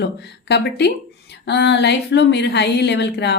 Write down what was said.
కాబట్టి లైఫ్లో మీరు హై లెవెల్కి.